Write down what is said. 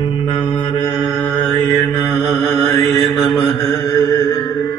നാരായണായ നമഃ.